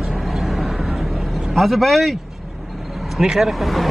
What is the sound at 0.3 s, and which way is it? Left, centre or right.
Vehicle, centre.